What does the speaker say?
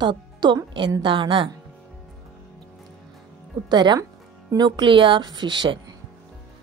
തത്വം എന്താണ്? ഉത്തരം ന്യൂക്ലിയർ ഫിഷൻ.